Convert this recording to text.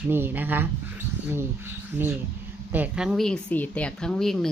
นี่นะคะ นี่ นี่ แตกทั้งวิ่ง 4 แตกทั้งวิ่ง